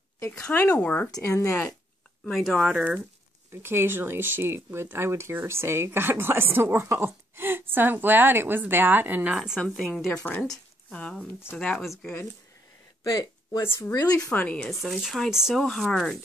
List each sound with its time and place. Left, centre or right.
0.5 s speech: left
1.2 s speech: left
2.3 s speech: centre
2.7 s speech: centre
3.6 s speech: right
9.3 s speech: centre
9.6 s speech: centre
10.4 s a sound: centre
11.0 s speech: centre
13.0 s speech: left
13.6 s speech: left
13.9 s speech: left
14.3 s speech: centre
14.7 s speech: centre